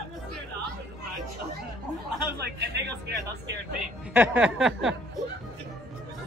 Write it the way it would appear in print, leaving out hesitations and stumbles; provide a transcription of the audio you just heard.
I was like, and they got scared, that scared me.